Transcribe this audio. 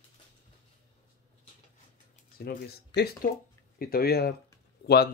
Sino que es esto que todavía cuando